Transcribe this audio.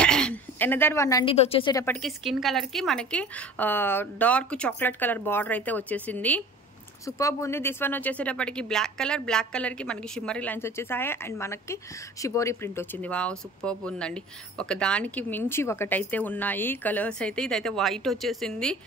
Another one అండి. ఇది వచ్చేసేటప్పటికి స్కిన్ కలర్కి మనకి dark chocolate colour border అయితే వచ్చేసింది. సూపర్బ్ ఉంది. This one వచ్చేసేటప్పటికి black colour, black కలర్కి మనకి షిమ్మరీ లైన్స్ వచ్చేసాయి అండ్ మనకి షిబోరి ప్రింట్ వచ్చింది. వావ్, సూపర్బ్ ఉందండి. ఒక దానికి మించి ఒకటైతే ఉన్నాయి కలర్స్ అయితే. ఇదైతే వైట్ వచ్చేసింది.